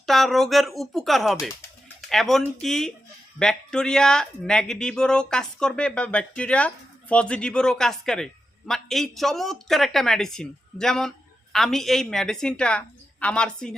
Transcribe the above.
রোগের উপকার হবে, এমনকি ব্যাকটেরিয়া নেগেটিভেরও কাজ করবে বা ব্যাকটেরিয়া পজিটিভেরও কাজ করে। মানে এই চমৎকার একটা মেডিসিন। যেমন আমি এই মেডিসিনটা আমার।